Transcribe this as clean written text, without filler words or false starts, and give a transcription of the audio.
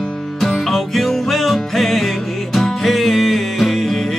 Oh, you will pay. Hey.